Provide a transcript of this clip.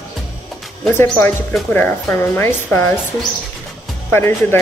Você pode procurar a forma mais fácil para ajudar.